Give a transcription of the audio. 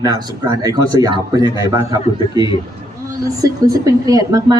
นางสงกรานต์ไอคอนสยามเป็นยังไงบ้างครับคุณเป๊กกี้ รู้สึกเป็นเกียรติมากๆ